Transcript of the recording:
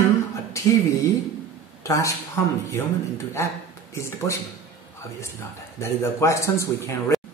A TV transform human into ape? Is it possible? Obviously not. That is the questions we can raise.